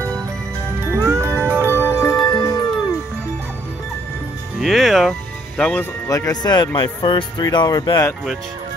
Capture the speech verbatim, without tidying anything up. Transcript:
Yeah, that was, like I said, my first three dollar bet, which